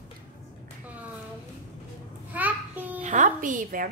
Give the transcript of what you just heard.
Happy. Happy. Very.